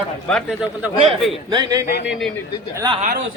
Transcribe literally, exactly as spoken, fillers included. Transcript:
બાર તેર ચૌદ પંદર સોળ વીસ. નહીં નહીં નહીં નહીં નહીં નહીં. એલા હારું.